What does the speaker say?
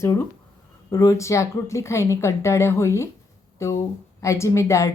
રસોડું. રોજ શાક રોટલી ખાઈને કંટાળ્યા હોઈએ તો આજે મેં દાળ.